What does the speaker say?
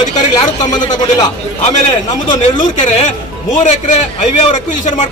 ಅಧಿಕಾರಿಗಳು ಯಾರು ಸಂಬಂಧ ತಗೊಂಡಿಲ್ಲ. ಆಮೇಲೆ ನಮ್ಮದು ನೆರಳೂರು ಕೆರೆ 3 ಎಕರೆ ಹೈವೇ ಅವ್ರ ಅಕ್ವಿಸಿಷನ್.